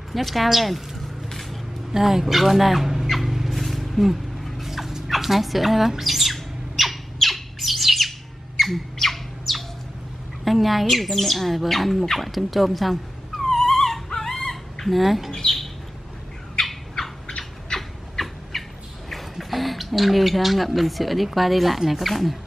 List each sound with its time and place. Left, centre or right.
0.1 s a woman's voice: centre
1.9 s a woman's voice: centre
3.1 s a sound: centre
8.5 s squawk: centre
8.9 s bird: centre
10.4 s speech: centre
14.5 s a sound: centre
15.3 s bird: centre
16.5 s squawk: centre
17.7 s a sound: centre
19.3 s speech: centre